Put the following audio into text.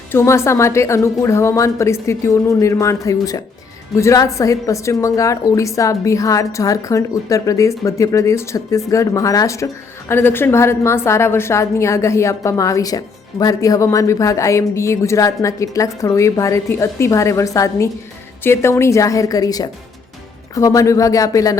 ચોમાસા માટે અનુકૂળ હવામાન પરિસ્થિતિઓનું નિર્માણ થયું છે. ગુજરાત સહિત પશ્ચિમ બંગાળ, ઓડિશા, બિહાર, ઝારખંડ, ઉત્તર પ્રદેશ, મધ્યપ્રદેશ, છત્તીસગઢ, મહારાષ્ટ્ર અને દક્ષિણ ભારતમાં સારા વરસાદની આગાહી આપવામાં આવી છે. ભારતીય હવામાન વિભાગ આઈએમડીએ ગુજરાતના કેટલાક સ્થળોએ ભારેથી અતિભારે વરસાદની ચેતવણી જાહેર કરી છે. હવામાન વિભાગે આપેલા